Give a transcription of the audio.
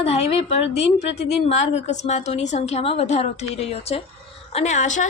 Highway પર દિન પ્રતિદિન માર્ગ અકસ્માતોની સંખ્યામાં વધારો થઈ રહ્યો છે અને આશા.